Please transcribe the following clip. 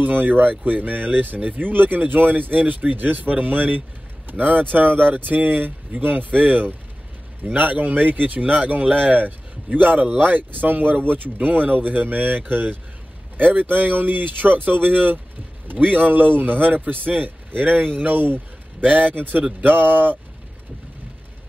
On you right quick, man. Listen, if you looking to join this industry just for the money, 9 times out of 10, you gonna fail. You're not gonna make it. You're not gonna last. You gotta like somewhat of what you're doing over here, man, because everything on these trucks over here, we unloading 100%. It ain't no back into the dock.